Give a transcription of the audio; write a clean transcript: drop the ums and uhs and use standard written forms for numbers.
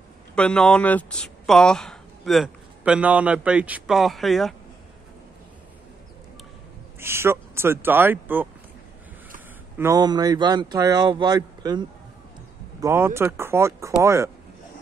Banana Bar, the Banana Beach Bar here. Shut today, but normally when they are open, rather quite quiet.